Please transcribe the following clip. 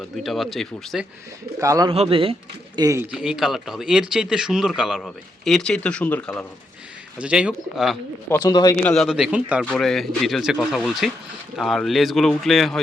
দুইটা বাচ্চাই ফুটছে। কালার হবে এই যে এই কালারটা হবে, এর চাইতে সুন্দর কালার হবে, এর চাইতে সুন্দর কালার হবে। আচ্ছা যাই হোক, পছন্দ হয় কিনা যাতে দেখুন, তারপরে ডিটেলসে কথা বলছি। আর লেজগুলো উঠলে হয়।